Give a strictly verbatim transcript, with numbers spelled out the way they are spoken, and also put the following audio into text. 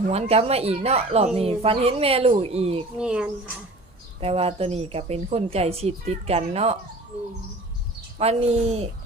หวนกลับมาอีกเนาะรอบนี้ฝันเห็นแม่ลูกอีก แม่นค่ะ แต่ว่าตัวนี้ก็เป็นคนใกล้ชิดติดกันเนาะ แม่น วันนี้